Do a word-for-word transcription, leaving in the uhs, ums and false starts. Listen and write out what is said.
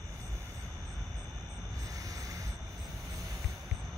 (no speech)